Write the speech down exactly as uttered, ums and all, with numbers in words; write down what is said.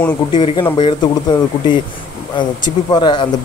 மூணு குட்டி வரைக்கும் நம்ம எடுத்து கொடுத்த குட்டி அந்த சிப்பிப்பாறை அந்த.